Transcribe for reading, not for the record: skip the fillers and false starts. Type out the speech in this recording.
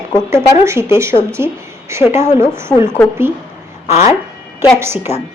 করতে পারো শীতের সবজি, সেটা হলো ফুলকপি আর ক্যাপসিকাম।